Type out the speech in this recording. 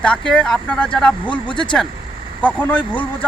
তাকে আপনারা যারা ভুল বুঝেছেন, কখনোই ভুল বোঝা।